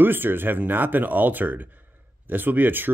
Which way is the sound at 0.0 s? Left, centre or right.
Right.